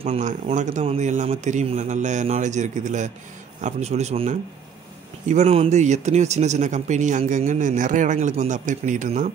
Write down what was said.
பண்ணலாம், உனக்கு தான் வந்து எல்லாமே தெரியும்ல, நல்ல நாலேஜ் இருக்குது இதில் அப்படின்னு சொல்லி சொன்னேன். இவனும் வந்து எத்தனையோ சின்ன சின்ன கம்பெனி அங்கங்கன்னு நிறைய இடங்களுக்கு வந்து அப்ளை பண்ணிகிட்டு இருந்தான்.